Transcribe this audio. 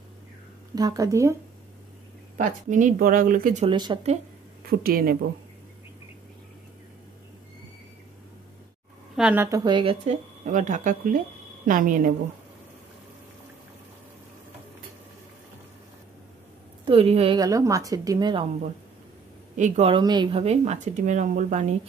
ঢাকা দিয়ে 5 মিনিট বড়াগুলোকে ঝোলের সাথে ফুটিয়ে নেব। রান্নাটা হয়ে গেছে, এবার ঢাকা খুলে নামিয়ে নেব। তৈরি হয়ে গেল মাছের ডিমের অম্বল। এই গরমে এইভাবে মাছের ডিমের অম্বল বানিয়ে।